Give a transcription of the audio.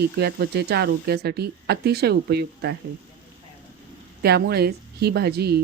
या त्वचेच्या आरोग्यासाठी अतिशय उपयुक्त आहे. त्यामुळेच ही भाजी.